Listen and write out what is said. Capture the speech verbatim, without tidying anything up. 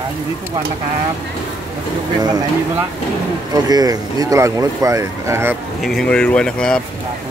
อยู่นี่ทุกวันนะครับ ยกเว้นวันไหนมีธุระ โอเค นี่ตลาดหัวรถไฟนะครับเฮงๆรวยๆนะครับ